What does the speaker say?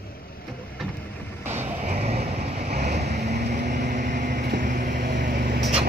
(no speech)